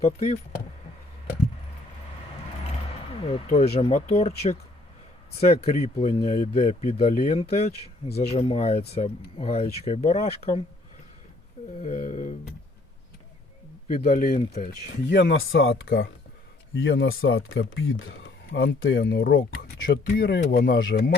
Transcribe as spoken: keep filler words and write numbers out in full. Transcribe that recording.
Штатив, той же моторчик. Це кріплення йде під Alientech, зажимається гаєчкою барашком під Alientech. Є насадка, є насадка під антенну рок чотири, вона же.